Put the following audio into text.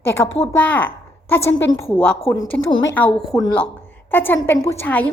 แต่เขาพูดว่าถ้าฉันเป็นผัวคุณฉันคงไม่เอาคุณหรอก ถ้าฉันเป็นผู้ชาย